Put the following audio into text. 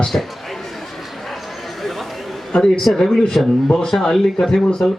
ಅಷ್ಟೇ. ಅದು it's A revolution. ಬಹುಶಃ ಅಲ್ಲಿ ಕಥೆಗಳು ಸ್ವಲ್ಪ.